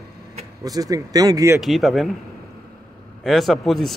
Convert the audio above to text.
Vocês tem um guia aqui, tá vendo? Essa posição.